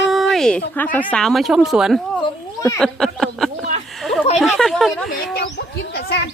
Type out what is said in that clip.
อยพาสาวๆมาชมสวน สมงัว ข่อยให้ เจ้าบ่กินแต่สร้าง